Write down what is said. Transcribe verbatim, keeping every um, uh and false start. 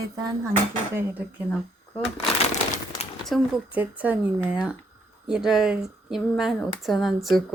계단 한 개를 이렇게 넣고 충북 제천이네요. 일월 이만 오천 원 주고.